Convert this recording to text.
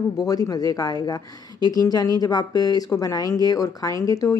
वो बहुत ही मज़े का आएगा। यकीन जानिए जब आप इसको बनाएंगे और खाएंगे तो।